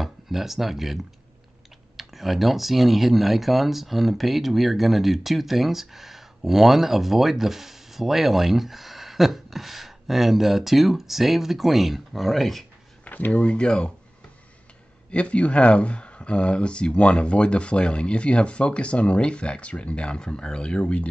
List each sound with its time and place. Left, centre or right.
0.0 s speech: centre
2.0 s speech: centre
13.0 s speech: left
13.6 s speech: centre
15.0 s speech: left